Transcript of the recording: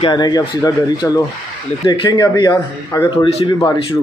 कह रहे हैं कि अब सीधा घर ही चलो। देखेंगे अभी यार, अगर थोड़ी सी भी बारिश।